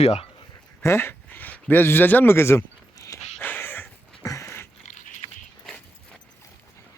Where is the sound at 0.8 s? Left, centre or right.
Left.